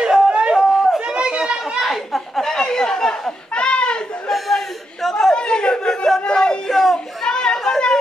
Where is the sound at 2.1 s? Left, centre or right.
Centre.